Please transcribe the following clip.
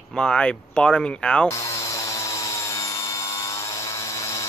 My bottoming out.